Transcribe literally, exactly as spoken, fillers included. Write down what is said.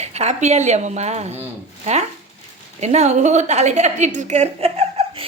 ஹாப்பியா இல்லையா மாமா? ஆ, என்ன ஓ தலையாட்டிட்டு இருக்காரு.